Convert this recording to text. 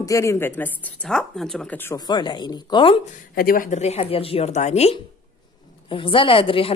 ديالي من بعد ما ستفتها، هانتوما كتشوفوا على عينيكم. هذه واحد الريحة ديال جيورداني غزاله، هاد الريحة.